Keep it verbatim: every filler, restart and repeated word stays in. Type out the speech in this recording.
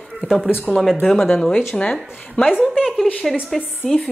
Então por isso que o nome é Dama da Noite, né? Mas não tem aquele cheiro específico.